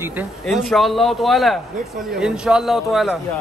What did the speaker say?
जीते इंशाअल्लाह ताला, इंशाअल्लाह ताला।